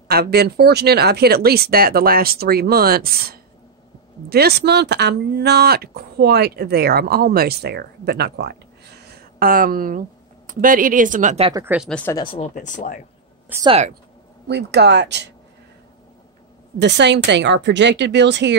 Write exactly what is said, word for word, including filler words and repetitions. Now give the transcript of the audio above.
I've been fortunate. I've hit at least that the last three months. This month, I'm not quite there. I'm almost there, but not quite. Um, but it is the month after Christmas, so that's a little bit slow. So we've got the same thing. Our projected bills here.